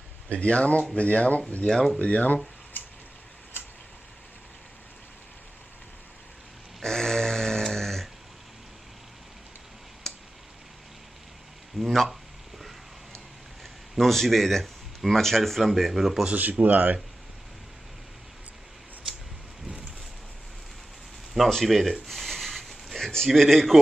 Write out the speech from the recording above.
Vediamo, vediamo, vediamo, vediamo. No, non si vede, ma c'è il flambé, ve lo posso assicurare. No, si vede. Si vede.